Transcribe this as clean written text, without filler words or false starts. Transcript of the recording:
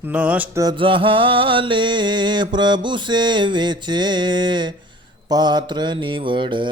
नष्ट झाले प्रभुसेवेचे पात्र निवड.